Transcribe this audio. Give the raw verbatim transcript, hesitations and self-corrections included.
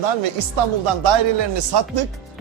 Ve İstanbul'dan dairelerini sattık.